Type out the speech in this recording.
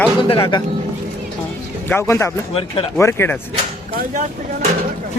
गाव कोणतं काका? गाव कोणतं आपलं? वरखेडा. वरखेडाच.